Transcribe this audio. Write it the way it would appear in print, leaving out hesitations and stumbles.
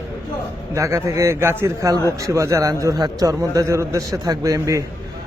ঢাকা থেকে গাছির খাল, বকশীবাজার, আঞ্জুরহাট, চরমন্তাজের উদ্দেশ্যে থাকবে এমবি।